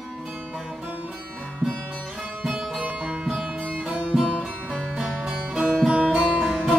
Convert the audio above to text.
(no speech)